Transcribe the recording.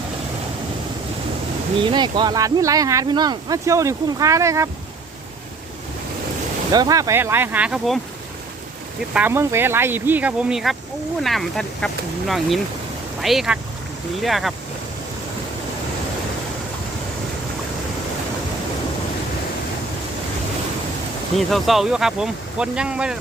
มีในเกาะลาดมีหลายหาดพี่น้องมาเที่ยวนี่คุ้มค่าเลยครับ เดี๋ยวพาไปหลายหาดครับผม ติดตามเมืองไปหลาย EP ครับผมนี่ครับโอ้น้ำท่านครับพี่น้องหินใสครับมีเรือครับ นี่เศร้าๆอยู่ครับผมคนยังไม่